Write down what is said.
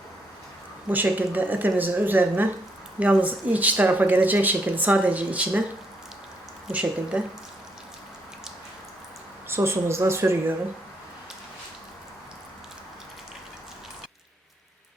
Bu şekilde etimizin üzerine, yalnız iç tarafa gelecek şekilde, sadece içine bu şekilde sosumuzdan sürüyorum.